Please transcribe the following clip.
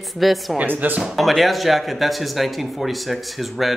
It's this one. It's this one. On my dad's jacket, that's his 1946, his red.